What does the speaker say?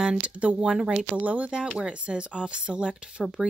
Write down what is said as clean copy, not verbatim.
And the one right below that where it says off select Febreze.